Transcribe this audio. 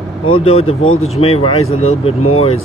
Although the voltage may rise a little bit more, it's